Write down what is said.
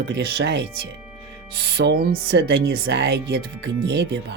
Согрешаете, солнце да не зайдет в гневе.